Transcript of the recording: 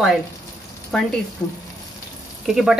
Oil 1 teaspoon, क्योंकि butter.